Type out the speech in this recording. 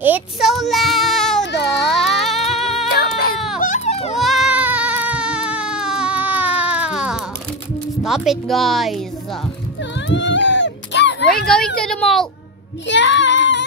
It's so loud. Oh! Wow! Stop it, guys. We're going to the mall. Yeah!